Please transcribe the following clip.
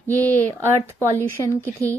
ये अर्थ पॉल्यूशन की थी।